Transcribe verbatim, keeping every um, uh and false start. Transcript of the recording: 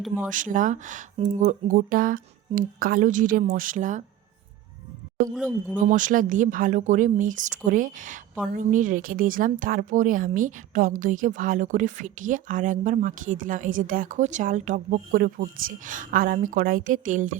মশলা, গোটা কালো জিরে মশলা, ওগুলো গুঁড়ো মশলা দিয়ে ভালো করে মিক্সড করে পনেরো মিনিট রেখে দিয়েছিলাম। তারপরে আমি টক দইকে ভালো করে ফেটিয়ে আর একবার মাখিয়ে দিলাম। এই যে দেখো, চাল টকবক করে ফুটছে। আর আমি কড়াইতে তেল।